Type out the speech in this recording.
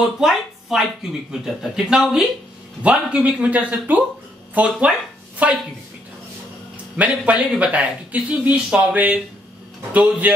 4.5 cubic metre तक। कितना होगी? 1 क्यूबिक मीटर से to 4.5 cubic metre. मैंने पहले भी बताया कि किसी भी शॉवेल, डोजर।